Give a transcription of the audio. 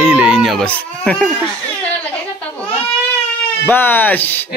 ले इ'यां बस। उस तरह लगेगा तब होगा। बस।